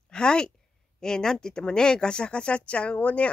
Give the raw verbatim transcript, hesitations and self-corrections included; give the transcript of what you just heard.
はい。えー、なんて言ってもね、ガサガサちゃんをね、